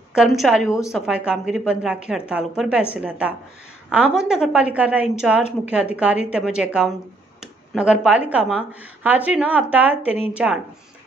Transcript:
કર્મચારીઓ સફાઈ કામગીરી બંધ રાખી હડતાલ ઉપર બેસેલ હતા. આમોદ નગરપાલિકાના ઇન્ચાર્જ મુખ્ય અધિકારી તેમજ એકાઉન્ટ નગરપાલિકામાં હાજરી ન આપતા તેની જાણ.